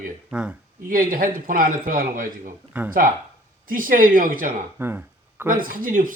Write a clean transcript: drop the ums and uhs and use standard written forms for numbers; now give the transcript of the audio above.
응. 이게 이제 핸드폰 안에 들어가는 거야 지금. 응. 자, DCI 여기 있잖아. 응. 난 사진이 없어.